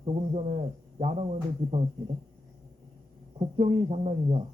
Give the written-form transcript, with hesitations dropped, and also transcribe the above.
조금 전에 야당 의원들 비판했습니다. 국정이 장난이냐?